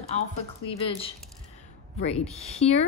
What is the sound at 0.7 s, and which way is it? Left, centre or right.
Speech, centre.